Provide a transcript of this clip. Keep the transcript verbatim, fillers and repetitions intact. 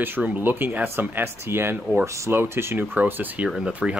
Fish room looking at some S T N or slow tissue necrosis here in the three hundred.